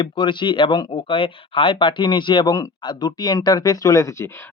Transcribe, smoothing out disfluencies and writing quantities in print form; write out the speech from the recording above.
করেছি এবং ওকে হাই পাঠিয়ে নিয়েছি এবং দুটি ইন্টারফেস চলে এসেছে।